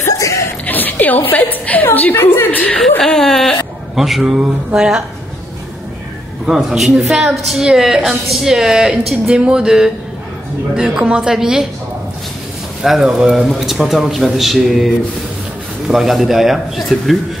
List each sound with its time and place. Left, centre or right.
0.0 s a sound: left
0.7 s a woman's voice: left
3.0 s a woman's voice: centre
6.4 s a woman's voice: centre
12.8 s a woman's voice: centre
15.9 s a woman's voice: centre